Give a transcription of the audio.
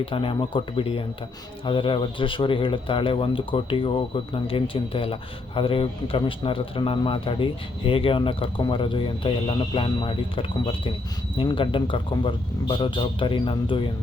ತಾನೇ ಅಮ್ಮ, ಕೊಟ್ಬಿಡಿ ಅಂತ. ಆದರೆ ವಜ್ರೇಶ್ವರಿ ಹೇಳುತ್ತಾಳೆ, 1 ಕೋಟಿ ಹೋಗೋದು ನನಗೇನು ಚಿಂತೆ ಇಲ್ಲ, ಆದರೆ ಕಮಿಷ್ನರ್ ಹತ್ರ ನಾನು ಮಾತಾಡಿ ಹೇಗೆ ಅವನ್ನ ಕರ್ಕೊಂಬರೋದು ಅಂತ ಎಲ್ಲನೂ ಪ್ಲ್ಯಾನ್ ಮಾಡಿ ಕರ್ಕೊಂಬರ್ತೀನಿ, ನಿನ್ನ ಗಂಡನ ಕರ್ಕೊಂಬರೋ ಜವಾಬ್ದಾರಿ ನಂದು.